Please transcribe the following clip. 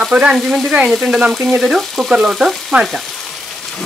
അപ്പോൾ ഒരു 5 മിനിറ്റ് കഴിഞ്ഞിട്ടുണ്ട്. നമുക്കിനി ഇതൊരു കുക്കറിലോട്ട് മാറ്റാം.